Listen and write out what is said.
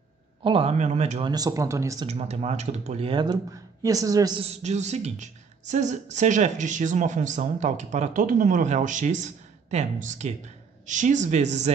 Olá, meu nome é Johnny, sou plantonista de matemática do Poliedro e esse exercício diz o seguinte: seja f de x uma função tal que para todo número real x, temos que x vezes